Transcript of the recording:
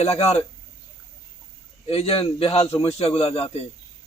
এলাকার এই যে বেহাল সমস্যাগুলা যাতে।